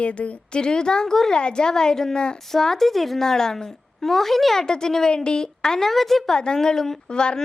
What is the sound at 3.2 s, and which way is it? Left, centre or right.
Speech, centre.